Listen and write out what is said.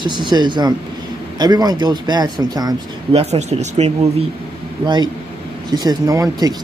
She says, everyone goes bad sometimes. Reference to the Scream movie, right? She says, no one takes